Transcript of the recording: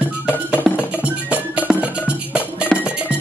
(no speech)